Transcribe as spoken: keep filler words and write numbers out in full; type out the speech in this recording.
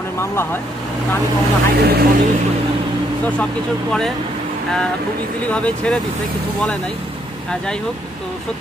মামলা হয়। তো আমি কখনো hydraulic phone use করি না। তো সব কিছুর পরে খুব ইজিলিভাবে ছেড়ে দিছে, কিছু বলে নাই। যাই হোক, তো সত্যি।